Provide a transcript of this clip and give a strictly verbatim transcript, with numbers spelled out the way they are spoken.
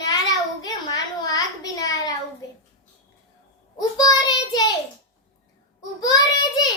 નારા ઉગે, માનો આગ બી નારા ઉગે. ઊભો રેજે, ઊભો રેજે.